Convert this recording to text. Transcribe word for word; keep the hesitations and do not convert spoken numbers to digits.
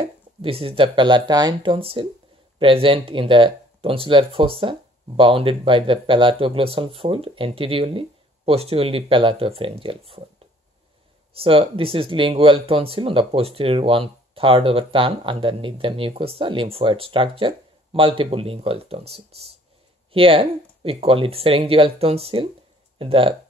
This is the palatine tonsil present in the tonsillar fossa, bounded by the palatoglossal fold anteriorly, posteriorly palatopharyngeal fold. So this is lingual tonsil on the posterior one third of the tongue underneath the mucosa, lymphoid structure, multiple lingual tonsils. Here we call it pharyngeal tonsil. The